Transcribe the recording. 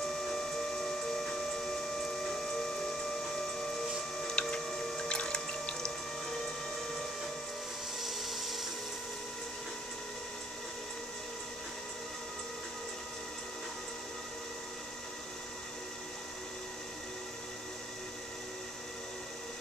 (no speech)